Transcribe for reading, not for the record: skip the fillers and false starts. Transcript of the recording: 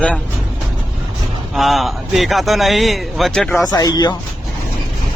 હા, દેખાતો નહીં, વચ્ચે ટ્રસ આવી ગયો.